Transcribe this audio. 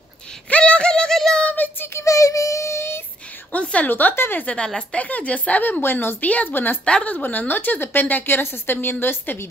Hello, hello, hello, mis chiqui babies. Un saludote desde Dallas, Texas. Ya saben, buenos días, buenas tardes, buenas noches. Depende a qué horas estén viendo este video.